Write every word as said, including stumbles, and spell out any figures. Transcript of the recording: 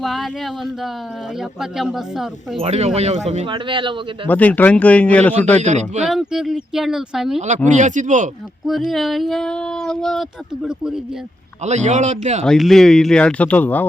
ವಾಲೆ ಒಂದು ಎಪ್ಪತ್ತೆಂಬತ್ತು ಸಾವಿರ ರೂಪಾಯಿ. ಒಡವೆ ಹೋಗ್ಯಾವ ಸ್ವಾಮಿ. ಒಡವೆ ಎಲ್ಲ ಹೋಗಿದೆ. ಮತ್ತೆ ಈಗ ಟ್ರಂಕ್ ಹಿಂಗೆ ಎಲ್ಲ ಸುಟ್ಟೋಯ್ತಲ್ವ? ಟ್ರಂಕ್ ಇರ್ಲಿಕ್ಕೆ ಕೇಳಲ್ಲ ಸ್ವಾಮಿ. ಅಲ್ಲ, ಕುರಿ ಹಾಸಿದ್ವು. ಕುರಿ ಯಾವ ತತ್ತು ಬಿಡು ಕುರಿ. ಅಲ್ಲ, ಹೇಳೋದ್ನ. ಅಲ್ಲ, ಇಲ್ಲಿ ಇಲ್ಲಿ ಎರಡು ಸತ್ತೋದ್ವಾ?